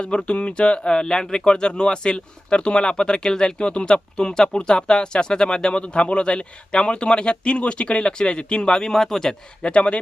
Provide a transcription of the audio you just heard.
त्याचबरोबर तुमचं land record जर नो असेल तर तुम्हाला अपात्र केलं जाईल किंवा तुमचा पुढचा हप्ता शासनाच्या माध्यमातून थांबवला जाईल. त्यामुळे तुम्हाला ह्या तीन गोष्टीकडे लक्ष द्यायचे. तीन बाबी महत्त्वाच्या आहेत ज्याच्यामध्ये.